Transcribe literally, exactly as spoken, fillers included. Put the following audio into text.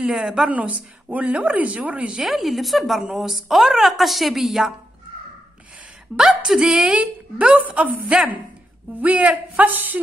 البرنوس، والرجال والرجال يلبسوا البرنوس or قشابية. But today both of them wear fashion.